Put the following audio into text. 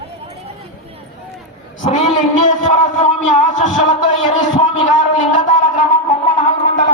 శ్రీ లింగేశ్వర స్వామి ఆశీస్సులతో ఎర్రిస్వామి గారు, లింగతాల గ్రామం, బొమ్మనహల్ మండలం.